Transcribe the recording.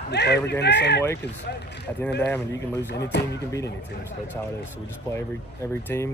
We play every game the same way because at the end of the day, I mean, you can lose any team, you can beat any team. So that's how it is. So we just play every team.